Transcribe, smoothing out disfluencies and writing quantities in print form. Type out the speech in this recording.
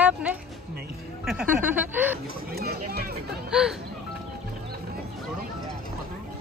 आपने? नहीं।